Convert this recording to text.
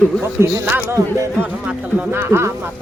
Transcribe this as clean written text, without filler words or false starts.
ফকির লালনে মন মাতলো না।